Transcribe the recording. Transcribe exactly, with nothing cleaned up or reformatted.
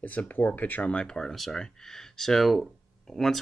It's a poor picture on my part, I'm sorry. So once